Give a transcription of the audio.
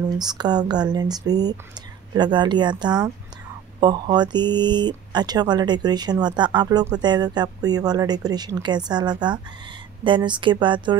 Balloons का garlands भी लगा लिया था। बहुत ही अच्छा वाला डेकोरेशन हुआ था। आप लोग बताइएगा कि आपको ये वाला डेकोरेशन कैसा लगा। Then उसके बाद थोड़े।